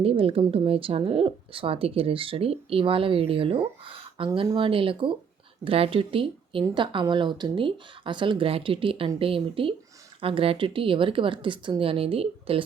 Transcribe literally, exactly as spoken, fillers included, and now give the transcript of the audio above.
Welcome to my channel Swathi Career Study. ఇవాళ వీడియోలో అంగన్వాడీలకు gratuity ఎంత అమలు అవుతుంది, అసలు గ్రాట్యుటీ అంటే ఏమిటి, ఆ గ్రాట్యుటీ ఎవరికి వర్తిస్తుంది అనేది తెలుసు.